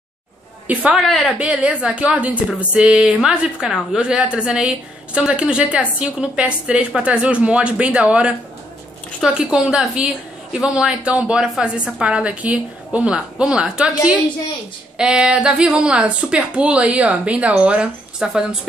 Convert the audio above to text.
E fala galera, beleza? Aqui é o Ordem pra você, mais um pro canal. E hoje, galera, trazendo aí, estamos aqui no GTA V, no PS3, pra trazer os mods bem da hora. Estou aqui com o Davi e vamos lá então, bora fazer essa parada aqui. Vamos lá, vamos lá, tô aqui. E aí, gente? Davi, vamos lá, super pulo aí, ó, bem da hora. Você tá fazendo super